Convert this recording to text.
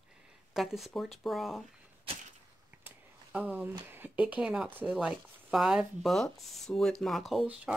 Got this sports bra. It came out to like $5 with my Kohl's charge.